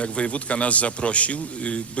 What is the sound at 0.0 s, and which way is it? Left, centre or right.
A man's voice, left.